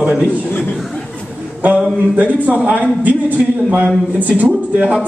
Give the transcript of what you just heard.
Aber nicht. Da gibt es noch einen, Dimitri in meinem Institut, der hat